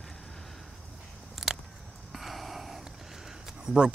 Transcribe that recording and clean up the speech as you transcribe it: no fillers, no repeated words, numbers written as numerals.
Broke